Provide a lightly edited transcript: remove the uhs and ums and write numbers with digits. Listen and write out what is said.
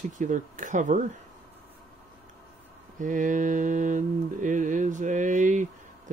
Particular cover, and it is a